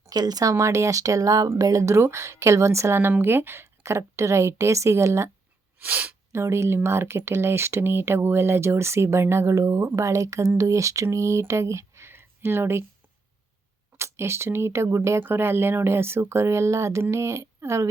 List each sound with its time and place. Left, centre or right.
0.0 s speech: right
5.8 s speech: right
6.3 s speech: right
13.9 s speech: right